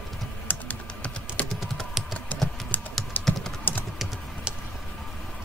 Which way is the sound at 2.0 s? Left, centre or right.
Centre.